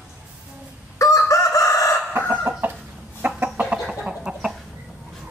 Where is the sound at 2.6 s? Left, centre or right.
Right.